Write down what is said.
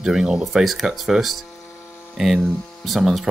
doing all the face cuts first, and someone's